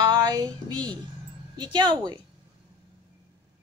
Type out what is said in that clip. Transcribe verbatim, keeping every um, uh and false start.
I V, ये क्या हुए?